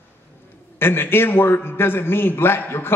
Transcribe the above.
And the N-word doesn't mean black. Your